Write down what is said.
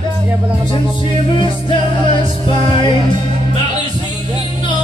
Send shivers down my spine.